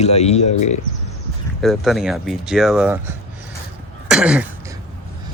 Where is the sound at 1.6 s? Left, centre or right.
Centre.